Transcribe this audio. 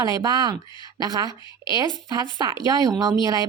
อะไรบ้างนะคะ S ทักษะย่อยของเรามีอะไร